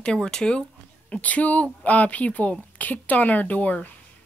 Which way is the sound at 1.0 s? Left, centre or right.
Left.